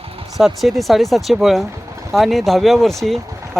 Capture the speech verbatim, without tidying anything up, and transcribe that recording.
सातशे ते साडेसातशे फळं आणि दहाव्या वर्षी.